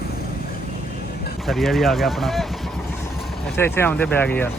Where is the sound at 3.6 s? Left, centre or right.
Centre.